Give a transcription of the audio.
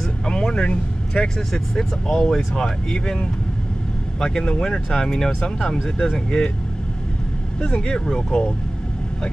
I'm wondering, Texas, it's always hot. Even like in the wintertime, you know, sometimes it doesn't get real cold. Like